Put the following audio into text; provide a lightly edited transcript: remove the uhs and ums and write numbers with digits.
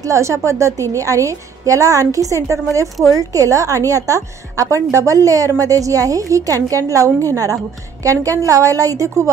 अशा पद्धतीने आणि याला आणखी सेंटरमध्ये फोल्ड केलं आणि आता आपण डबल लेयरमध्ये जी आहे ही कॅनकॅन लावून घेणार आहोत. कॅनकॅन लावायला इथे खूप.